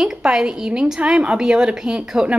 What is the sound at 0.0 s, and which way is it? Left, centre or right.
A woman's voice, centre.